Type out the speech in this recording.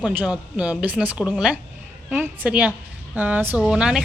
கொஞ்சம் பிஸ்னஸ் கொடுங்களேன். சரியா? ஸோ நான்.